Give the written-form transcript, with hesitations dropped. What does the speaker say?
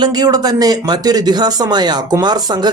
ശ്രീലങ്കയുടെ തന്നെ മറ്റൊരു ഇതിഹാസമായ കുമാർ.